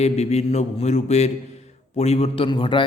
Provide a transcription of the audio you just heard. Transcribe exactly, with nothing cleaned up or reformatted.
বিভিন্ন ভূমিরূপের পরিবর্তন ঘটায়।